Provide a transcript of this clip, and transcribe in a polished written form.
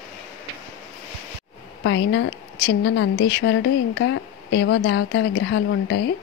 పైన చిన్న నందీశ్వరుడు ఇంకా ఏవో దేవతా విగ్రహాలు ఉంటాయి.